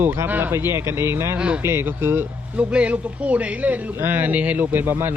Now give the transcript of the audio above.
ครับแล้วไปแยกกันเองนะ ลูกเล่ก็คือ ลูกเล่ลูกตัวผู้เนี่ยไอ้เล่เนี่ยลูกตัวผู้ นี่ให้ลูกเป็นประมาณ